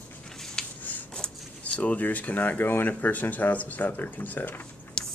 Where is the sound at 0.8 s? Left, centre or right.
Left.